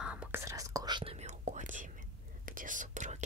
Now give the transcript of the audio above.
Замок с роскошными угодьями, где супруги.